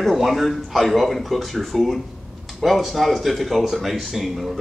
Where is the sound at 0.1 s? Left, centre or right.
Centre.